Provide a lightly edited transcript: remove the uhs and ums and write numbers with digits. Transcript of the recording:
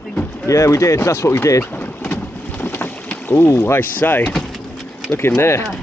Yeah, we did. That's what we did. Ooh, I say. Look in there.